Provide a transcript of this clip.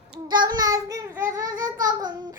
যখন আইসক্রিম শেষ হয়ে যায় তখন।